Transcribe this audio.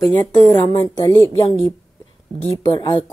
Penyata Rahman Talib yang